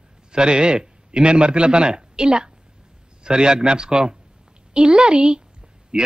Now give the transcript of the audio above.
ಸರಿ, ಇನ್ನೇನ್ ಮರ್ತಿಲ್ಲ ತಾನೆ? ಇಲ್ಲ. ಸರಿಯಾಗಿ ಜ್ಞಾಪಿಸ್ಕೋ. ಇಲ್ಲ ರೀ.